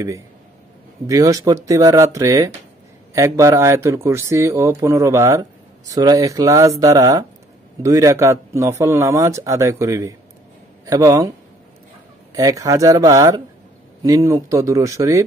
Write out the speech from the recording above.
বৃহস্পতিবার রাত্রে একবার আয়াতুল কুরসি ও 15 বার সূরা ইখলাস দ্বারা 2 রাকাত নফল নামাজ আদায় করিবে এবং 1000 বার নিম্নোক্ত দুরূদ শরীফ।